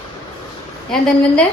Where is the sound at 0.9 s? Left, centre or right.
Centre.